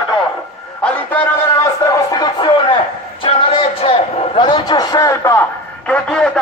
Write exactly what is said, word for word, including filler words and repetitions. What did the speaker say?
All'interno della nostra Costituzione c'è una legge, la legge Scelba, che vieta